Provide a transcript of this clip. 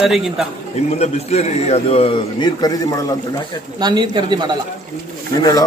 ಬಿಸ್ಲರಿಗಿಂತ. ಇನ್ ಮುಂದೆ ಬಿಸ್ಲೇರಿ ಅದು ನೀರ್ ಖರೀದಿ ಮಾಡಲ್ಲ ಅಂತ. ನಾನು ನೀರ್ ಖರೀದಿ ಮಾಡಲ್ಲ. ನೀನ್ ಹೇಳ.